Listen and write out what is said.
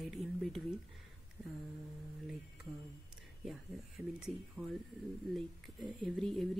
In between, yeah, I mean, see, all like every